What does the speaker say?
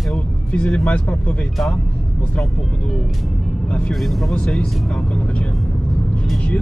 Eu fiz ele mais para aproveitar, mostrar um pouco da Fiorino para vocês, um carro que eu nunca tinha dirigido.